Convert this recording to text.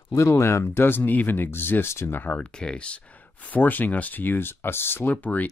Little m doesn't even exist in the hard case, forcing us to use a slippery